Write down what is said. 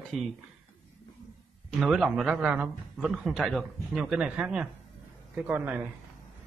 Thì nới lỏng nó ra nó vẫn không chạy được. Nhưng mà cái này khác nha, cái con này này.